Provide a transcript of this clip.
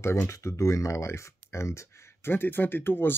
I want to do in my life. And 2022 was